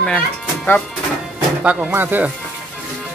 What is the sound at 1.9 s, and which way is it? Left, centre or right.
Speech, right.